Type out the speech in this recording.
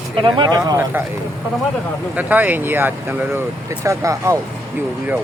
ပထမတစ်ခါ နှစ်ထပ်အိမ် ပထမတစ်ခါလှုပ် နှစ်ထပ်အိမ်ကြီးကကျွန်တော်တို့တစ်ချက်ကအောက်ပြိုပြီးတော့။